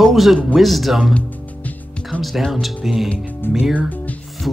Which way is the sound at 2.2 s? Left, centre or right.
Centre.